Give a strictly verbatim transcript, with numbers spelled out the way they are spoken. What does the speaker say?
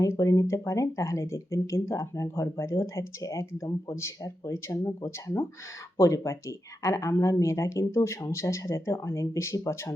করে নিতে পারেন, তাহলে দেখবেন কিন্তু আপনার ঘর বাড়িও থাকছে একদম পরিষ্কার পরিচ্ছন্ন গোছানো পরিপাটি। আর আমরা মেয়েরা কিন্তু সংসার সাজাতে অনেক বেশি পছন্দ।